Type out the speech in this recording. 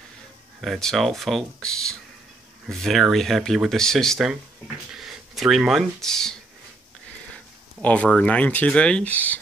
That's all, folks. Very happy with the system. 3 months, over 90 days.